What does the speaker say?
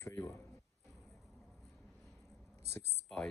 River. 6 by.